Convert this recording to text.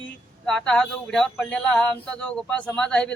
आता हा जो उघड्यावर पडलेला हा आमचा जो गोपाळ समाज आहे.